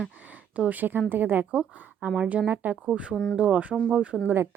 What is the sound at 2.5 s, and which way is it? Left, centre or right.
Speech, right.